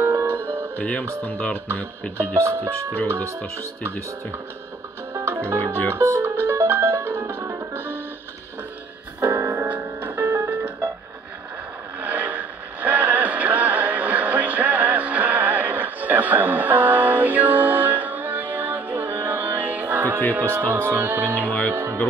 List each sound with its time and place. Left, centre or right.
0.0 s music: right
0.7 s speech: centre
2.4 s speech: right
3.3 s speech: centre
5.2 s music: right
9.3 s music: right
9.7 s music: right
10.1 s music: right
10.5 s music: centre
12.0 s a sound: right
20.9 s music: right
21.4 s speech: centre